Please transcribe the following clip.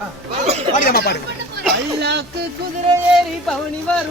பாடியம்மா பாடு. பல்லாக்கு குதிரை ஏறி பவனி வரும்.